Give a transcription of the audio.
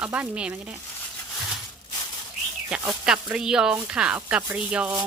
เอาบ้านแม่มันก็ได้ จะเอากลับระยองค่ะ เอากลับระยอง